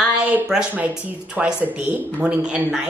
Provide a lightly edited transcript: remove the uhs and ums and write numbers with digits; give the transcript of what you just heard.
I brush my teeth twice a day, morning and night.